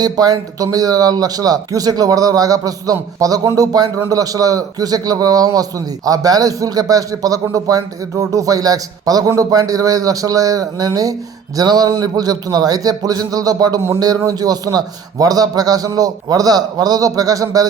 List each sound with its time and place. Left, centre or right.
0.0 s a man's voice: right